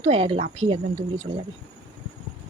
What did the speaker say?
তো এক লাফেই একদম দৌড়ে চলে যাবে।